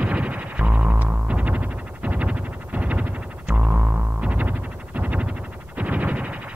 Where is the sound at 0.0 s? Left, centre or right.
Right.